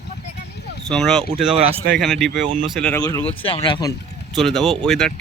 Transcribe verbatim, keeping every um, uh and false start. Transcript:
So আমরা উঠে যাবো রাস্তায়, এখানে ডিপে অন্য ছেলেরা গোসল করছে, আমরা এখন চলে যাবো। ওয়েদার।